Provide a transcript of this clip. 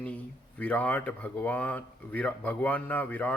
વિરાટ ભગવાનના વિરાટ.